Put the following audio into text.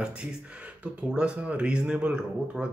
हर चीज़। तो थोड़ा सा रीजनेबल रहो, थोड़ा।